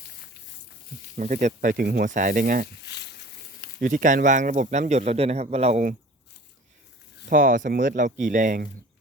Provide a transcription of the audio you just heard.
มันก็จะไปถึงหัวสายได้ง่าย อยู่ที่การวางระบบน้ำหยดเราด้วยนะครับ ว่าเรา ท่อ submerse เรากี่แรง